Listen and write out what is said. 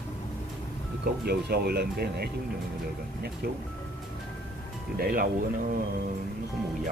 Cái cốt dầu sôi lên cái để xuống được rồi, nhắc xuống. Chứ để lâu nó có mùi dầu.